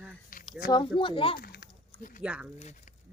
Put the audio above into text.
สองหวดแล้ว ทุกอย่างเลย